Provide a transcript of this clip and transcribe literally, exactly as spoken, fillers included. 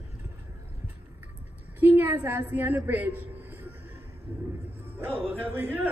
King Azaz, the unabridged. Well, what have we here?